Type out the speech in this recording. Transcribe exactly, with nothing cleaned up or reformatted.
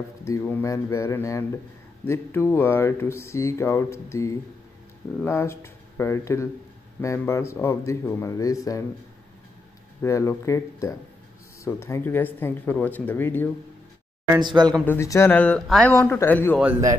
The woman barren, and the two are to seek out the last fertile members of the human race and relocate them. So thank you guys, thank you for watching the video. Friends, welcome to the channel. I want to tell you all that.